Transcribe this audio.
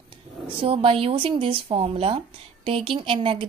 So by using this formula, taking a negative